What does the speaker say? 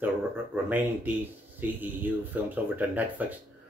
The remaining DCEU films over to Netflix.